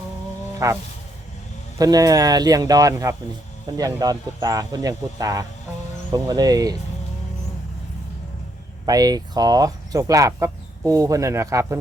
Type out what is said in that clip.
ครับ เพิ่นเลี้ยงดอนครับนี่เพิ่นเลี้ยงดอนปุตตาเพิ่นเลี้ยงปุตตา ผมก็เลย ไปขอโชคลาภกับปู่เพิ่นนั่นนะครับเพิ่น